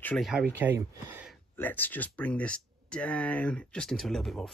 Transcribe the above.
Literally how he came. Let's just bring this down just into a little bit more.